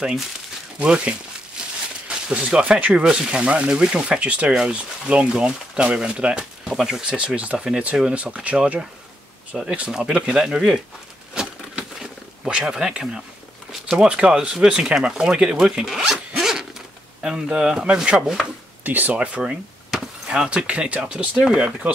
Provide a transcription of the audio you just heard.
Thing working. This has got a factory reversing camera, and the original factory stereo is long gone. Don't worry about that. A bunch of accessories and stuff in there too, and it's like a charger. So excellent. I'll be looking at that in review. Watch out for that coming up. So wife's car, this reversing camera. I want to get it working, and I'm having trouble deciphering how to connect it up to the stereo because